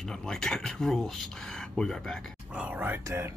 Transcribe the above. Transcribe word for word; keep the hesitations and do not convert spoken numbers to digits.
Nothing like that in the rules. We'll be right back. All right, then.